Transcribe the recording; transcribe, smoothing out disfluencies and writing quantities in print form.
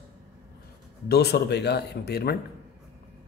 200 रुपये का इम्पेयरमेंट।